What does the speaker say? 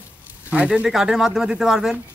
Identity কার্ডের মাধ্যমে দিতে পারবেন।